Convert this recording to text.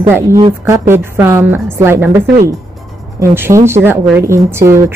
that you've copied from slide number 3 and change that word into